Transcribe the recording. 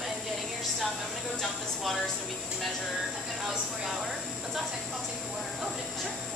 And getting your stuff. I'm going to go dump this water so we can measure out I've got a place for you. Flour. What's up? I'll take the water. Oh, sure.